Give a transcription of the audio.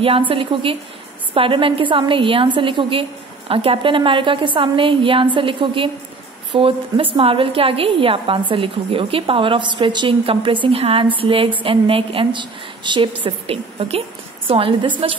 ये आंसर लिखोगे, स्पाइडरमैन के सामने ये आंसर लिखोगे, कैप्टन अमेरिका के सामने ये आंसर लिखोगे, फोर्थ मिस मार्वल के आगे ये आप आंसर लिखोगे। Okay, power of stretching, compressing hands, legs and neck and shape shifting. Okay, so only this much.